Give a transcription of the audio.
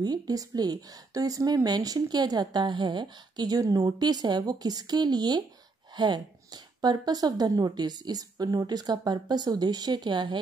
Display. तो इसमें mention किया जाता है कि जो नोटिस है वो किसके लिए है। Purpose of the notice, इस नोटिस का पर्पस, उद्देश्य क्या है।